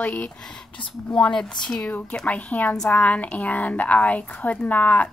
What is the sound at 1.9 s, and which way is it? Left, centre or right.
Speech, left.